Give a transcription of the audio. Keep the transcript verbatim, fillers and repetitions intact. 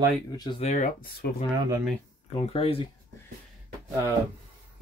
Light, which is there. Oh, it's swiveling around on me, going crazy. Uh,